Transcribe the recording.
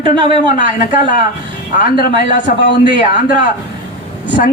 అంటున్నావేమో, నా వెనకాల ఆంధ్ర మహిళా సభ ఉంది, ఆంధ్ర.